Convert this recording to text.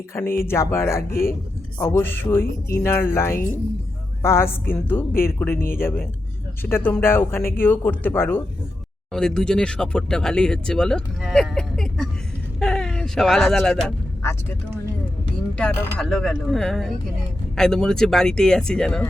এখানে যাবার আগে অবশ্যই inner line pass কিন্তু বের করে নিয়ে যাবে, সেটা তোমরা ওখানে গিয়েও করতে পারো। আমাদের দুজনের সফরটা ভালোই হচ্ছে বলো। হ্যাঁ, সব আলাদা আলাদা। আজকে তো মানে দিনটা আরো ভালো গেল। এখানে একদম মনে হচ্ছে বাড়িতেই আছি যেন।